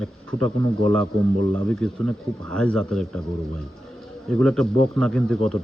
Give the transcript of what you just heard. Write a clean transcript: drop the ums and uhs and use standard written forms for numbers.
এক ফোঁটা কোনো গলা কম্বল লাভই কিছু নেই, খুব হাই জাতের একটা গরু ভাই। এগুলো একটা বকনা কিনতে কত।